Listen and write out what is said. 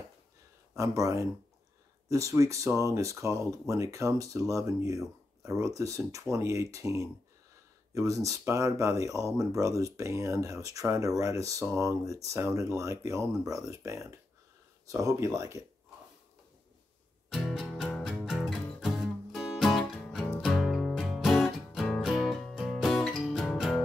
I'm Brian. This week's song is called When It Comes to Lovin' You. I wrote this in 2018. It was inspired by the Allman Brothers Band. I was trying to write a song that sounded like the Allman Brothers Band. So I hope you like it.